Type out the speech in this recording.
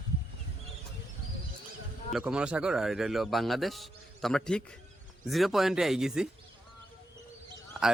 হলো কমলাসাগর আর এটা হলো বাংলাদেশ। তো আমরা ঠিক 0 পয়েন্টে আই গেছি। আর